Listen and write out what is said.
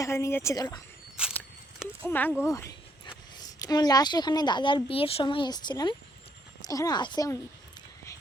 দেখাতে নিয়ে যাচ্ছি, চলো। ও মা গো, আমি লাস্ট এখানে দাদার বিয়ের সময় এসেছিলাম, এখানে আসেও নি।